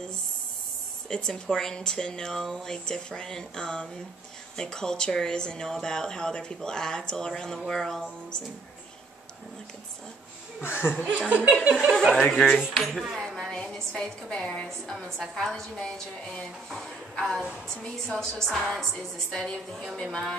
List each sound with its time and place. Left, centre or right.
1.0 s speech: centre
10.6 s speech: left
11.1 s speech: right
12.2 s speech: centre
12.7 s speech: centre
13.1 s a sound: centre
14.9 s speech: centre